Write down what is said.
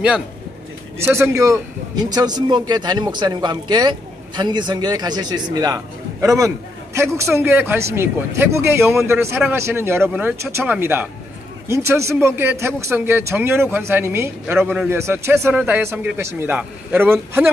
최성규 인천 순복음교회 담임 목사님과 함께 단기 선교에 가실 수 있습니다. 여러분, 태국 선교에 관심이 있고 태국의 영혼들을 사랑하시는 여러분을 초청합니다. 인천 순복음교회 태국 선교의 정연우 권사님이 여러분을 위해서 최선을 다해 섬길 것입니다. 여러분 환영.